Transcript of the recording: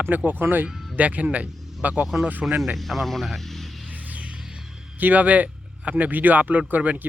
আপনি কখনোই দেখেন নাই বা কখনো শুনেন নাই আমার মনে হয়। কিভাবে আপনি ভিডিও আপলোড করবেন,